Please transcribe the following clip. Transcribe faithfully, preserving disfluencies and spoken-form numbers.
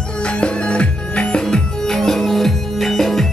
(no speech)